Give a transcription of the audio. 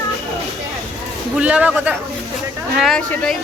গুল্লাবা কোথায়? হ্যাঁ সেটাই।